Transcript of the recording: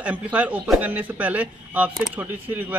Amplifier open करने से पहले आपसे एक छोटी सी रिक्वेस्ट।